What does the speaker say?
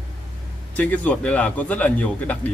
Trên cái ruột đây là có rất là nhiều cái đặc điểm.